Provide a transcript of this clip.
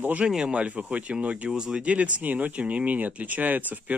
Продолжение Мальфы, хоть и многие узлы делит с ней, но тем не менее отличается в первую